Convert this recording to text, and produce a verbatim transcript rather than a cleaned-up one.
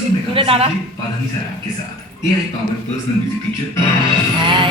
দূরে দাঁড়া। पाधानीसा ऐप के साथ A I powered personal music teacher. হ্যাঁ।